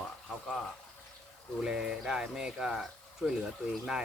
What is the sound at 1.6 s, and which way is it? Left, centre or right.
Speech, centre.